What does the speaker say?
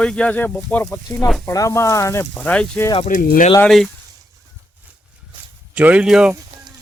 આવી ગયા છે બપોર પછીના પડામાં અને ભરાય છે આપણી લેલાડી. જોઈ લ્યો.